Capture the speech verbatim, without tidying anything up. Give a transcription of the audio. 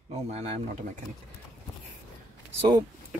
No man, I am not a mechanic. So.